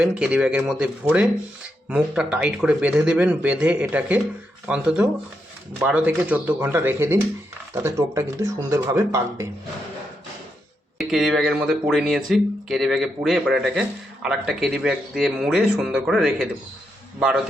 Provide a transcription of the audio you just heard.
Carry ব্যাগের মধ্যে ভরে মুখটা টাইট করে বেঁধে দেবেন। বেঁধে এটাকে অন্তত 12 থেকে 14 ঘন্টা রেখে দিন, তাতে টোপটা কিন্তু সুন্দরভাবে পাকবে। ক্যারি ব্যাগের মধ্যে পুড়ে নিয়েছি। ক্যারি ব্যাগে পুড়ে এবার এটাকে আর একটা ক্যারি ব্যাগ দিয়ে মুড়ে সুন্দর করে রেখে দেবো 12।